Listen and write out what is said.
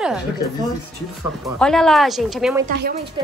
Eu quero desistir do sapato. Olha lá, gente, a minha mãe tá realmente